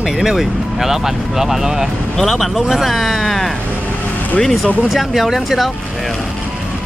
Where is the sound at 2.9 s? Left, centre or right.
Centre.